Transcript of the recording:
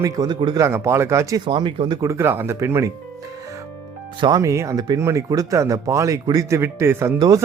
வந்து கொடுக்குறாங்க. பாலை காய்ச்சி சுவாமிக்கு வந்து கொடுக்குறா அந்த பெண்மணி. சுவாமி அந்த பெண்மணி கொடுத்த அந்த பாலை குடித்து விட்டு சந்தோஷ.